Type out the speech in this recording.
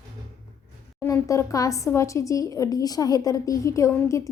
नंतर कासवाची जी डिश आहे तर तीही ठेवून घेतली.